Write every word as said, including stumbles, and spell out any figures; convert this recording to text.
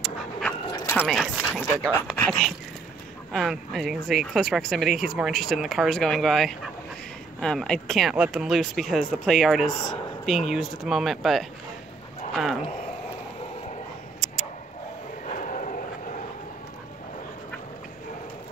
Tom Hanks, good girl. Okay. Um, as you can see, close proximity. He's more interested in the cars going by. Um, I can't let them loose because the play yard is being used at the moment, but um,